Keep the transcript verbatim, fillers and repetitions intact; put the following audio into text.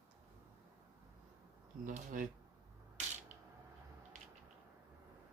Dalej.